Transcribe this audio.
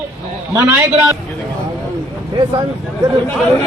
మా నాయకురాలు.